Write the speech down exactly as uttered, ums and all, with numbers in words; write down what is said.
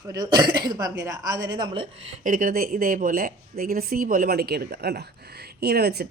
ഒരു ഇത് പറഞ്ഞുതരാം. അതിനെ നമ്മൾ എടുക്കുന്നത് ഇതേപോലെ ഇങ്ങനെ സി പോലെ മടക്കി എടുക്കുക, കണ്ടോ? ഇങ്ങനെ വെച്ചിട്ട്.